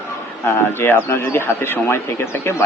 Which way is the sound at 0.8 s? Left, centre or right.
Left.